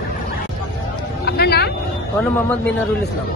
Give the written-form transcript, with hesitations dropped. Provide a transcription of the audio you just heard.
আপনার নাম? আমার নাম মোহাম্মদ মিনারুল ইসলাম।